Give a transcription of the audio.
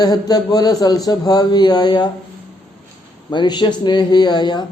അദ്ദേഹത്തെ പോലെ സൽസ്വഭാവിയായ മനുഷ്യസ്നേഹിയായ.